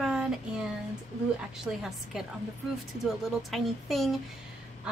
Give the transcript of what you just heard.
And Lou actually has to get on the roof to do a little tiny thing.